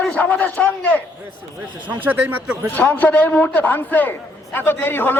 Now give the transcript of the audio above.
আমাদের সঙ্গে। সংসদ এই মাত্র সংসদ এই মুহূর্তে ভাঙছে, এত দেরি হলো।